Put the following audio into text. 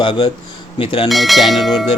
स्वागत. मित्रांनो, चॅनलवर जर